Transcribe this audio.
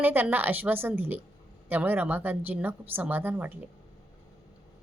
त्यांना आश्वासन दिले. त्यामुळे रमाकांतजींना खूप समाधान वाटले.